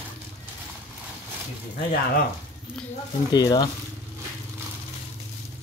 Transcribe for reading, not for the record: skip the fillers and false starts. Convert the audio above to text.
Ntim los.